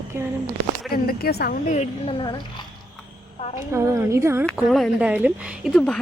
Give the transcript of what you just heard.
ഇവിടെ എന്തൊക്കെയോ സൗണ്ട് കേട്ടിട്ടുണ്ടെന്നാണ്. അതാണ്, ഇതാണ് കുളം. എന്തായാലും ഇത്.